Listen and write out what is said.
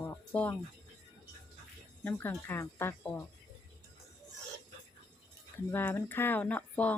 อกฟอง นำข้างๆ ตักออก เพิ่นว่ามันคาวเนาะฟอง